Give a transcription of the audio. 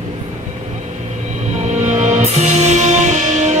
(no speech)